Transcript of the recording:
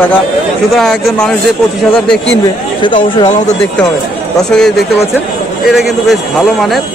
টাকা। সুতরাং একজন মানুষ যে 25,000 দিয়ে কিনবে সে তো অবশ্যই ভালো মতো দেখতে হবে। দর্শক, এই দেখতে পাচ্ছেন, এটা কিন্তু বেশ ভালো মানের।